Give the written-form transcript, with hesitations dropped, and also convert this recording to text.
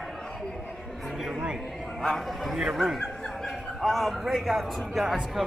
We need a room. Huh? We need a room. Ray got two guys coming.